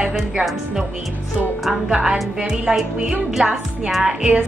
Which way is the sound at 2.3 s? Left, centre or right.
Centre.